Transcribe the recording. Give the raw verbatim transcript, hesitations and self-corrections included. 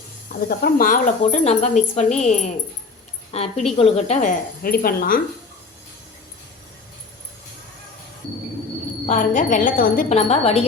அதுக்கப்புறம் மாவில் போட்டு நம்ம மிக்ஸ் பண்ணி பிடி கொழுக்கட்டை ரெடி பண்ணலாம். பாருங்கள், வெல்லத்தை வந்து இப்போ நம்ம வடிக.